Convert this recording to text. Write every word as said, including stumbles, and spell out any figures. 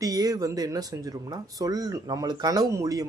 வந்து என்ன செஞ்சிரும்னா சொல் நம்மளுக்கு கனவு மூலியமாக.